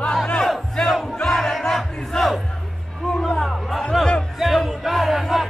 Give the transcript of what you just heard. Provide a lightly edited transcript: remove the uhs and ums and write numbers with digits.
Ladrão, seu lugar é na prisão! Lula, ladrão, seu lugar é na